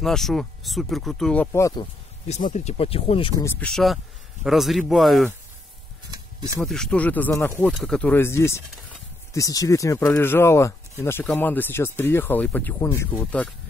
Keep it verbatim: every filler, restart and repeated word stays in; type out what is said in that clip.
Нашу супер крутую лопату. И смотрите, потихонечку, не спеша, разгребаю. И смотри, что же это за находка, которая здесь тысячелетиями пролежала. И наша команда сейчас приехала и потихонечку вот так.